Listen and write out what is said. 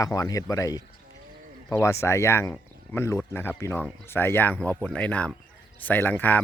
ฮ้อนเฮ็ดบ่ได้อีก เพราะว่าสายยางมันหลุดนะครับพี่น้อง สายยางหัวพ่นไอน้ำใส่หลังคา